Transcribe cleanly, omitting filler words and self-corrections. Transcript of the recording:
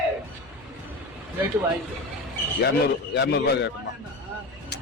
Rate வாங்கிக்கோ. 200 200 ரூபாய் கேட்டுமா?